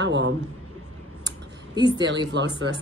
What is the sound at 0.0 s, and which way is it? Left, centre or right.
Speech, right.